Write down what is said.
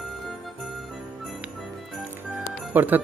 অর্থাৎ।